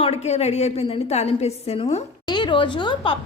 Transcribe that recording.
మామిడికాయ రెడీ అయిపోయిందండి, తాలింపు వేసాను. ఈరోజు పప్పు.